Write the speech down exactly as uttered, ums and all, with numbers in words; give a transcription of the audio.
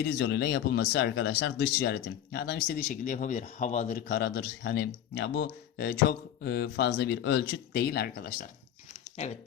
Deniz yoluyla yapılması arkadaşlar dış ticaretin. Ya adam istediği şekilde yapabilir. Havadır, karadır. Hani ya bu e, çok e, fazla bir ölçüt değil arkadaşlar. Evet.